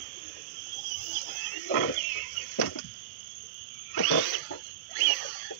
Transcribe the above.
(no speech)